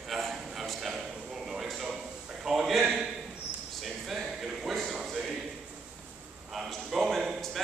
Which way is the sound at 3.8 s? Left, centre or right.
Centre.